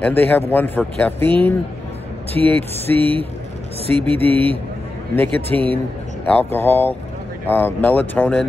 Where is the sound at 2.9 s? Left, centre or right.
Centre.